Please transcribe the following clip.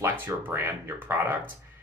Your brand and your product.